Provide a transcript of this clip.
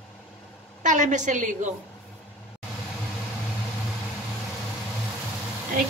Τα λέμε σε λίγο.